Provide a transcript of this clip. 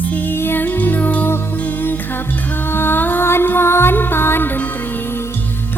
เสียงนกขับขานหวานปานดนตรี